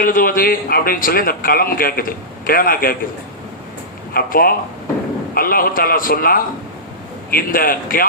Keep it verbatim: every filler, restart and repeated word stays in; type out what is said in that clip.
எழுதுவது அப்படின்னு சொல்லி இந்த கலம் கேட்குது, பேனா கேட்குது. அப்போ அல்லாஹு தாலா சொன்னா, இந்த.